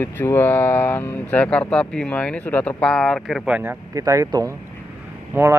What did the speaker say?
Tujuan Jakarta Bima ini sudah terparkir banyak. Kita hitung mulai.